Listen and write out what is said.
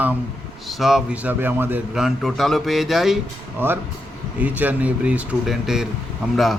সব হিসাবে আমাদের গ্র্যান্ড টোটালও পেয়ে যাই আর each and every স্টুডেন্টের আমরা।